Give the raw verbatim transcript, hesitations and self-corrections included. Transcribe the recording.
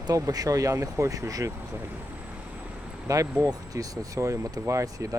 То, без чого я не хочу жити взагалі. Дай Бог дійсно цієї мотивації, дай.